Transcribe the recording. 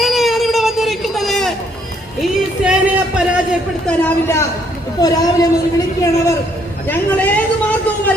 സേനയാണ് ഇവിടെ വന്നിരിക്കുന്നത്. ഈ സേനയെ പരാജയപ്പെടുത്താനാവില്ല. ഇപ്പോ രാവിലെ മുതൽ വിളിക്കുകയാണ് അവർ, ഞങ്ങൾ ഏത് മാർഗവും.